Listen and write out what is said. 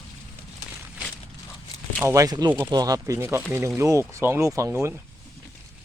เอาไว้สักลูกก็พอครับ ปีนี้ก็มีหนึ่งลูกสองลูกฝั่งนู้น